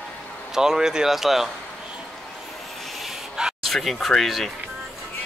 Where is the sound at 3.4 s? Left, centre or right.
Centre.